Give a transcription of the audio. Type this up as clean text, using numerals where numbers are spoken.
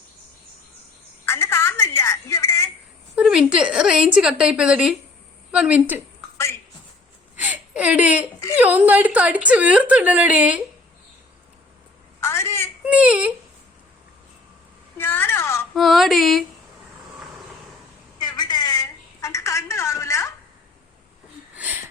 അന്നെ കാണുന്നില്ല, നീ എവിടെ? ഒരു മിനിറ്റ്, റേഞ്ച് കട്ടായി പോയതടി. 1 മിനിറ്റ്. ഓയ്. എടി, ഈ ഒന്നായിട്ട് തടിച്ച് വീർത്തുണ്ടല്ലോടി. ആര്? നീ. ഞാനോ? ആടി. എവിടെ? അനക്ക് കണ്ണു കാണൂല.